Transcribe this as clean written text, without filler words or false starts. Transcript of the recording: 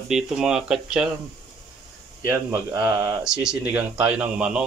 Dito mga kacharm, yan, sisinigang tayo ng manok.